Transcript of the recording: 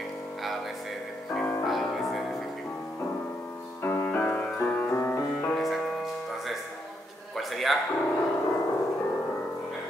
A, B, C, D, F, G, A, B, C, D, F, G. Exactamente. Entonces, ¿cuál sería?